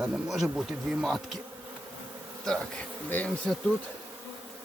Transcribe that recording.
Та не може бути дві матки. Так, дивимося тут.